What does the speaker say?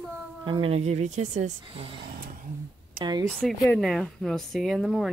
I'm going to give you kisses. Now you sleep good now. We'll see you in the morning.